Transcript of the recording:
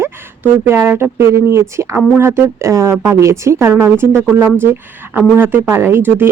তো ওই পেয়ারাটা পেরে নিয়েছি, আম্মুর হাতে পাড়িয়েছি, কারণ আমি চিন্তা করলাম যে আম্মুর হাতে পাড়াই, যদি